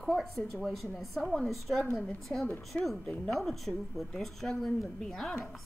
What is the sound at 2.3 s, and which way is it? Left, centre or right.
Speech, left.